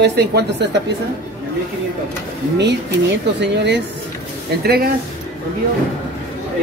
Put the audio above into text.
¿Este en cuánto está esta pieza? 1500. 1500, señores. ¿Entregas? ¿Envío?